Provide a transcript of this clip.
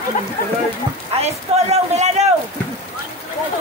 Ang eskolong Biladong.